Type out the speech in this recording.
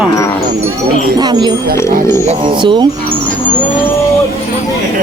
งามอยู่ สูง